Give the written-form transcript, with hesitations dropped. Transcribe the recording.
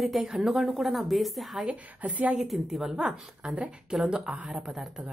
ರೀತಿಯಾಗಿ ಹಣ್ಣುಗಳನ್ನು ಕೂಡ ನಾವು ಬೇಯಿಸದೆ ಹಾಗೆ ಹಸಿಯಾಗಿ ತಿಂತೀವಲ್ವಾ, ಅಂದ್ರೆ ಕೆಲವೊಂದು ಆಹಾರ ಪದಾರ್ಥಗಳು.